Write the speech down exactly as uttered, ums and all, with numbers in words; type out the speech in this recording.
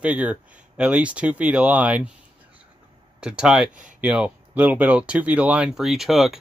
Figure at least two feet of line to tie, you know, a little bit of two feet of line for each hook.